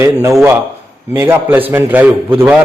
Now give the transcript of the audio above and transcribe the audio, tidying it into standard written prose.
नववा mega placement drive बुधवार।